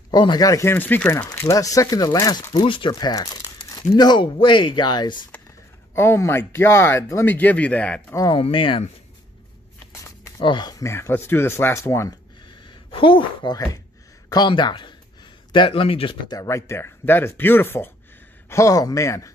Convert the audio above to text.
Oh my God, I can't even speak right now. Last second to last booster pack. No way, guys. Oh my God. Let me give you that. Oh man. Oh man. Let's do this last one. Whew. Okay. Calm down. Let me just put that right there. That is beautiful. Oh man.